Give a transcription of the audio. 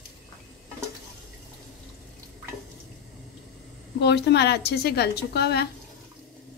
गोश्त हमारा अच्छे से गल चुका हुआ है।